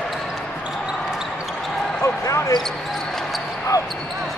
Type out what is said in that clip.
Oh, count it.